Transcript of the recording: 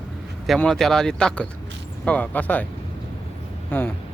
त्यामुळं त्याला आली ताकद. बघा कसा आहे. हां.